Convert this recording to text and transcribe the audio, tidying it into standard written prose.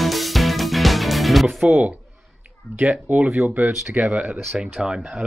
Number 4, get all of your birds together at the same time.